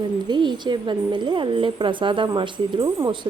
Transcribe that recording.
ಬಂದ್ವಿ. ಈಚೆ ಬಂದಮೇಲೆ ಅಲ್ಲೇ ಪ್ರಸಾದ ಮಾಡಿಸಿದ್ರು, ಮೊಸರು.